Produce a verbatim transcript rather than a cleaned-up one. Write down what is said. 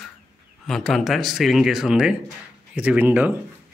మొత్తం అంతా సీలింగ్ చేసి ఉంది. ఇది విండో.